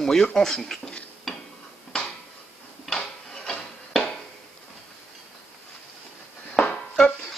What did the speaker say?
Moyeu en fonte. Hop.